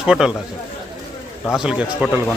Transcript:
ఎక్స్పోర్టర్లు రాసులకి ఎక్స్పోర్టర్లు.